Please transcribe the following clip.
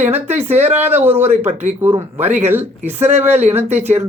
இனத்தை சேராத ஒருவரை பற்றி கூறும் வரிகள் இஸ்ரவேல் இனத்தைச் சேர்ந்த.